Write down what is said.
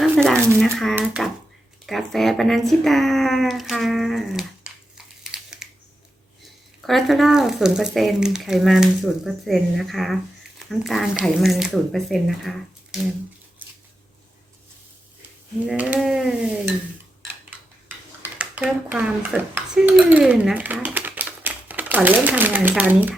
พิ่มพลังนะคะกับกาแฟปนัญชิตา ค่ะ คอเลสเตอรอล0%ไขมัน0%นะคะ น้ำตาลไขมัน0%นะคะ นี่เลย เพิ่มความสดชื่นนะคะ ก่อนเริ่มทำงานเช้านี้ค่ะ